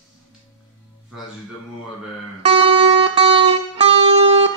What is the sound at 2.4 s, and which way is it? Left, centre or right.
Music, centre.